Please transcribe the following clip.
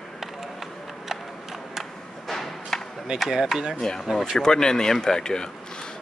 That make you happy there? Yeah, well, if you're putting it in the impact, yeah.